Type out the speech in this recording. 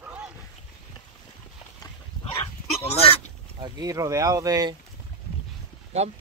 Pues nada, aquí rodeado de campo.